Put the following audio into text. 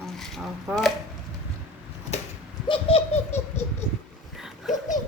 เอาพอ